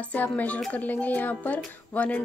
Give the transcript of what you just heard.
से आप मेजर कर लेंगे यहाँ पर 1.